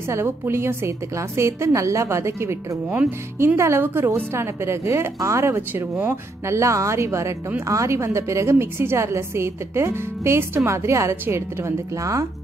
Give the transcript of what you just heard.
அளவு புளியும் சேர்த்துக்கலாம். சேர்த்து நல்லா வதக்கி விட்டுருவோம். இந்த அளவுக்கு ரோஸ்ட் ஆன பிறகு ஆற வச்சிருவோம். நல்லா ஆறி வரட்டும். ஆறி வந்த பிறகு மிக்சி ஜாரில் சேர்த்துட்டு பேஸ்ட் மாதிரி அரைச்சி எடுத்துட்டு வந்துக்கலாம்.